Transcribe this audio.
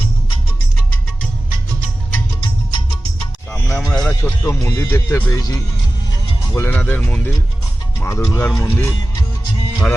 সামনে আমরা একটা ছোট্ট মন্দির দেখতে পেয়েছি, ভোলেনাথের মন্দির, মা দুর্গার মন্দির। হর।